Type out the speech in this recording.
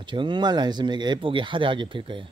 정말 안 있으면 예쁘게 화려하게 필 거예요.